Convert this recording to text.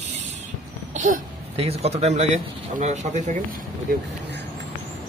ঠিক আছে, কত টাইম লাগে আপনারা সাথেই থাকেন। ভিডিও।